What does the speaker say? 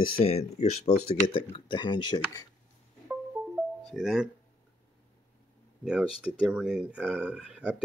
This in, you're supposed to get the handshake. See that? Now it's determining update.